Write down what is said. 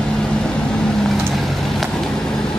(no speech)